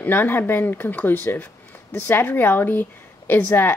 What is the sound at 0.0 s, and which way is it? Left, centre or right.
Speech, left.